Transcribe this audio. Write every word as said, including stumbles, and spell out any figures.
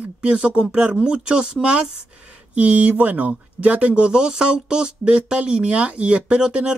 Pienso comprar muchos más. Y bueno, ya tengo dos autos de esta línea y espero tener